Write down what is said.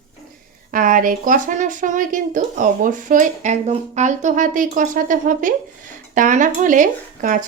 আর এই কষানোর সময় কিন্তু অবশ্যই একদম আলতো হাতেই কষাতে হবে, তা না হলে কাঁচ।